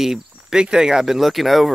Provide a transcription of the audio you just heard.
The big thing I've been looking over